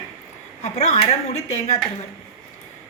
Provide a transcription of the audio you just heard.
அப்புறம் அரை மூடி தேங்காய் துருவல்.